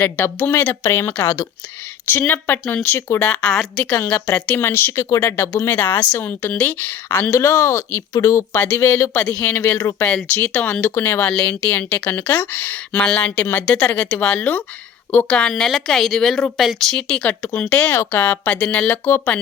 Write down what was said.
డబ్బు మీద ప్రేమ కాదు. చిన్నప్పటి నుంచి కూడా ఆర్థికంగా ప్రతి మనిషికి కూడా డబ్బు మీద ఆశ ఉంటుంది. అందులో ఇప్పుడు 10,000, 15,000 రూపాయల జీతం అందుకునే వాళ్ళు ఏంటి అంటే కనుక మనలాంటి మధ్యతరగతి వాళ్ళు ఒక నెలకి 5,000 రూపాయలు చీటీ కట్టుకుంటే ఒక 10 నెలలకో